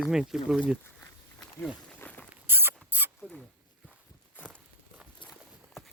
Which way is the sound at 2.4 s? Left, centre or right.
Right.